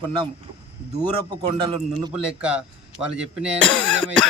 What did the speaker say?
ఉన్నాం. దూరపు కొండలు నునుపు లెక్క వాళ్ళు చెప్పిన నిజమైతే.